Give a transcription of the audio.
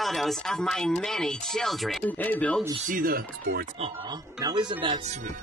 Photos of my many children. Hey, Bill, did you see the sports? Aw, now isn't that sweet?